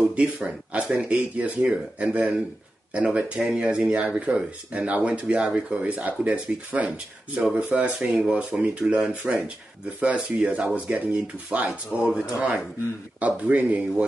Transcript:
Different. I spent 8 years here and then another 10 years in the Ivory Coast. And I went to the Ivory Coast, I couldn't speak French. So the first thing was for me to learn French. The first few years I was getting into fights all the time. Upbringing was